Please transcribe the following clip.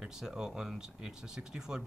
It's a 64